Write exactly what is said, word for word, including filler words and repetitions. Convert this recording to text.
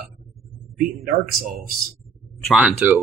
Beating Dark Souls. Trying to.